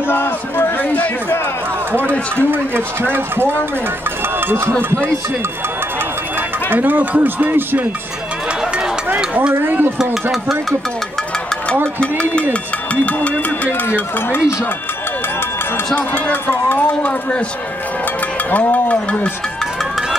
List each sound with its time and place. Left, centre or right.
0.1 s speech: left
1.9 s speech: right
4.5 s speech: right
6.7 s speech: right
9.5 s speech: right
12.0 s speech: left
13.9 s speech: left
15.9 s speech: left
18.5 s speech: left